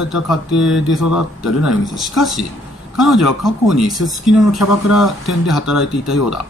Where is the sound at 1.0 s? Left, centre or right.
Left.